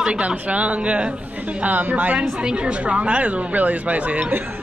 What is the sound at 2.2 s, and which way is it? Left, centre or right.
A woman's voice, right.